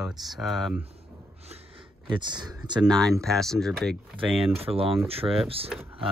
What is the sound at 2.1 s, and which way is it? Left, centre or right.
Speech, centre.